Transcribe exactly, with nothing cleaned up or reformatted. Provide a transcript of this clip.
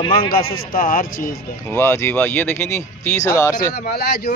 महंगा सस्ता हर चीज का। वाह जी वाह, ये देखें जी, तीस हज़ार से। माल है जो।